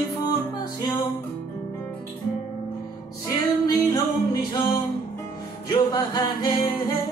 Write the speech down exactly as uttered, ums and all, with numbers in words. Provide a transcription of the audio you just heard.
Información, cien mil, un millón, yo pagaré.